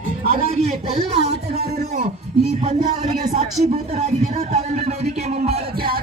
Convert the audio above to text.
ಹಾಗಾಗಿ ಎಲ್ಲ ಆಟಗಾರರು ಈ ಪಂದ್ಯಾವಳಿಗೆ ಸಾಕ್ಷೀಭೂತರಾಗಿದ್ದೀರಾ. ತಾವೆಲ್ಲರೂ ವೇದಿಕೆ ಮುಂಭಾಗಕ್ಕೆ.